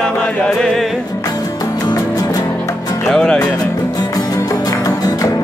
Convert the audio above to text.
Mayaré. Y ahora viene.